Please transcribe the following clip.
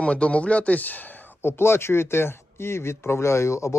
Домовлятись, оплачуєте і відправляю або.